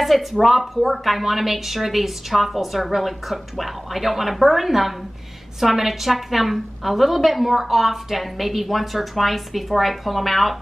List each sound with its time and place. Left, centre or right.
0.0 s a woman's voice: centre